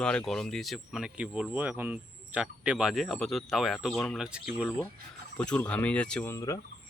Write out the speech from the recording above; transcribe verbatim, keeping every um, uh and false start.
হারে গরম দিয়েছে, মানে কি বলবো, এখন চারটে বাজে আপাতত, তাও এত গরম লাগছে কি বলবো, প্রচুর ঘামিয়ে যাচ্ছে বন্ধুরা।